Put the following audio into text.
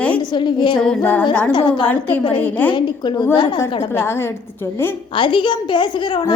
என்று சொல்லி சொல்கின்றார். அந்த அனுபவ வாழ்க்கை முறையிலே வேண்டிக் ஒவ்வொரு கொள்வதுதான் கடமை. கருத்துக்களாக எடுத்து சொல்லி அதிகம் பேசுகிறவனாக.